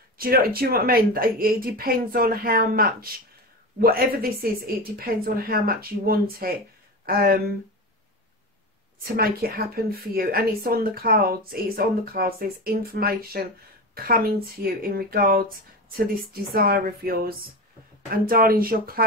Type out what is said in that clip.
Do you know what I mean? It depends on how much, whatever this is, it depends on how much you want it to make it happen for you. And it's on the cards. It's on the cards. There's information coming to you in regards to this desire of yours. And darlings, you're close.